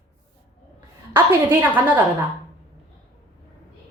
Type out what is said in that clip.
앞에 있는 they랑 같나 다르나?